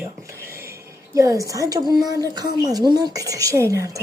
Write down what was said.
Ya sadece bunlarla kalmaz. Bunlar küçük şeyler.